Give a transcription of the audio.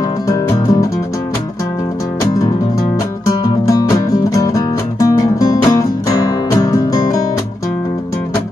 (no speech)